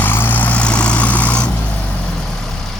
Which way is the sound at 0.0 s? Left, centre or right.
Left.